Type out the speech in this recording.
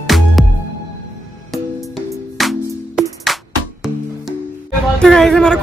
तो गाइस हमारा।